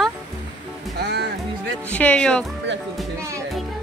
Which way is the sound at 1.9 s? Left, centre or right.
Centre.